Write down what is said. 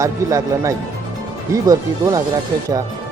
मार्गी लागला नाही. ही भरती 2018च्या.